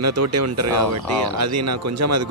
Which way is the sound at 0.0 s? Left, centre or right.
Right.